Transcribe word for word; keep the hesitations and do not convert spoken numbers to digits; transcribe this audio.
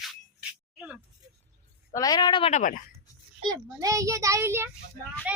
તો લઈ રહ્યો ફટાફટ. એટલે મને અહીંયા જ આવી લ્યા મારે.